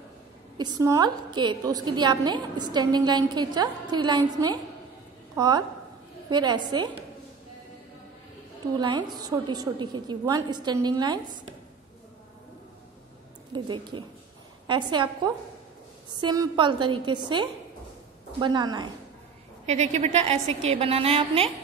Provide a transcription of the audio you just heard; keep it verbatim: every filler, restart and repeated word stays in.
Small के। तो उसके लिए आपने स्टैंडिंग लाइन खींचा थ्री लाइंस में और फिर ऐसे टू लाइंस छोटी छोटी खींची, one standing lines. ये देखिए ऐसे आपको सिंपल तरीके से बनाना है। ये देखिए बेटा ऐसे के बनाना है आपने।